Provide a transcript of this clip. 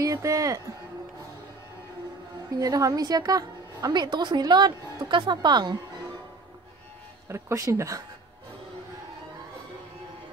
Ya tek. Punya dah habis ya kah? Ambil terus reload. Tukar senapang. Ada question dah.